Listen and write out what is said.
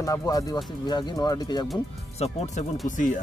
ᱟᱵᱚ ᱟᱹᱫᱤᱵᱟᱹᱥᱤ ᱵᱚᱭᱦᱟ ᱜᱮ ᱱᱚᱣᱟ ᱟᱹᱰᱤ ᱠᱟᱡᱟᱠ ᱵᱚᱱ ᱥᱟᱯᱳᱨᱴ ᱥᱮ ᱵᱚᱱ ᱠᱩᱥᱤᱭᱟᱜᱼᱟ᱾